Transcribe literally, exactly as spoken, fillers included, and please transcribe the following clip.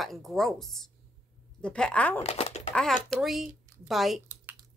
Gross. The pa- I don't. I have three bite.